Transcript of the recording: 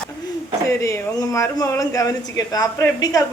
சரி, உங்க மருமகளும் கவனிச்சுக்கிட்டோம். அப்புறம் எப்படிக்கா?